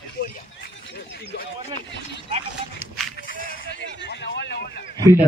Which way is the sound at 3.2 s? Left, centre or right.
Left.